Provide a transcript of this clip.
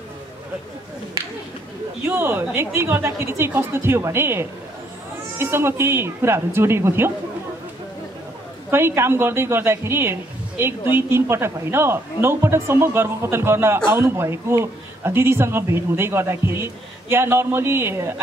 यो लेख्दै गर्दाखेरि चाहिँ कस्तो थियो भने यससँग केही कुराहरू जोडिएको थियो। कहीँ काम गर्दै गर्दाखेरि 1 2 3 पटक होइन 9 पटकसम्म गर्भपतन गर्न आउनुभएको दिदीसँग भेट हुँदै गर्दाखेरि या नर्मली।